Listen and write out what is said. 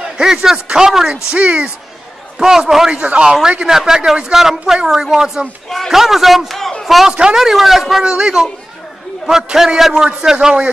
He's just covered in cheese. Balls Mahoney just raking that back now. He's got him right where he wants him. Covers him. Falls count anywhere. That's perfectly legal. But Kenny Edwards says only a